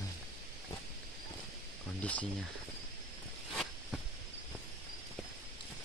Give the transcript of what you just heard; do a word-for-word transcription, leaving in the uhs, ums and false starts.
Kondisinya.